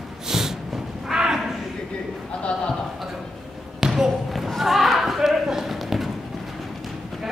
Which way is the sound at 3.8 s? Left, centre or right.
Centre.